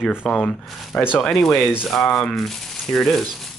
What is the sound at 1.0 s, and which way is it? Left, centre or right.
Speech, centre.